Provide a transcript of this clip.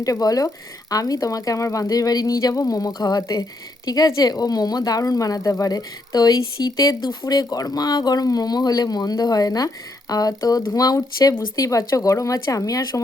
বলো, আমি তোমাকে আমার বান্ধবীর বাড়ি নিয়ে যাব মোমো খাওয়াতে, ঠিক আছে? ও মোমো দারুণ বানাতে পারে। তো এই শীতের দুপুরে গরমা গরম মোমো হলে মন্দ হয় না। তো ধোঁয়া উঠছে, বুঝতেই পারছো গরম আছে। আমি আর সময়।